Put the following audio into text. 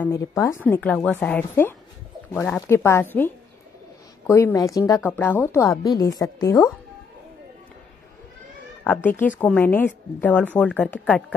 मेरे पास निकला हुआ साइड से, और आपके पास भी कोई मैचिंग का कपड़ा हो तो आप भी ले सकते हो। अब देखिए इसको मैंने डबल फोल्ड करके कट कर।